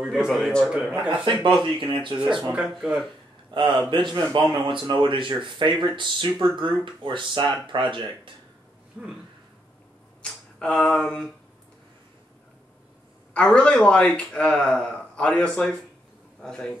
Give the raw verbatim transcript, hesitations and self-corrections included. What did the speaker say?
We both both answer. Okay. I think both of you can answer this one. Sure, Okay, go ahead. Uh, Benjamin Bowman wants to know, what is your favorite supergroup or side project? Hmm. Um, I really like uh, Audioslave. I think.